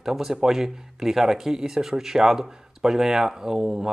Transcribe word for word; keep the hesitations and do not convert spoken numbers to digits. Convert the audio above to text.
Então você pode clicar aqui e ser sorteado. Você pode ganhar uma